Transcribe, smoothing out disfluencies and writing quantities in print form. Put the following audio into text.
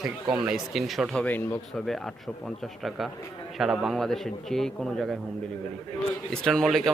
থেকে কম না। স্ক্রিনশট হবে, ইনবক্স হবে। 850 টাকা, সারা বাংলাদেশের যে কোনো জায়গায় home delivery. Eastern Mallika.